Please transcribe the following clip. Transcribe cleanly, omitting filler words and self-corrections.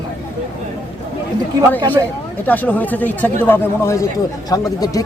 কিন্তু কিভাবে এটা আসলে হয়েছে যে ইচ্ছাকৃতভাবে মনে হয় যে একটু সাংবাদিকদের।